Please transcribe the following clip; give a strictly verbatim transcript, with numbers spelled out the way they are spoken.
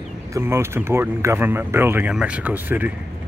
The most important government building in Mexico City.